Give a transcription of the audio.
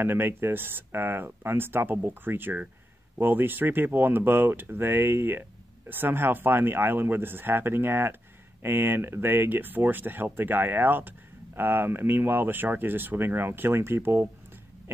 To make this unstoppable creature. Well, these three people on the boat, they somehow find the island where this is happening at, and they get forced to help the guy out. Meanwhile, the shark is just swimming around killing people.